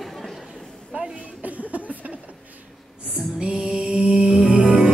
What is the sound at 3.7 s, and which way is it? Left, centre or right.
Mantra, right.